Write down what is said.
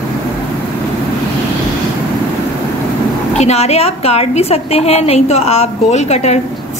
किनारे आप काट भी सकते हैं, नहीं तो आप गोल कटर।